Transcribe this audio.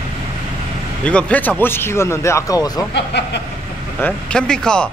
이건 폐차 못 시키겠는데 아까워서. 예? 캠핑카.